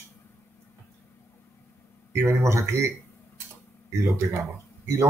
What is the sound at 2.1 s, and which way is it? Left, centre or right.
Speech, right.